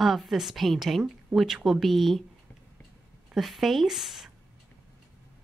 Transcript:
Of this painting, which will be the face.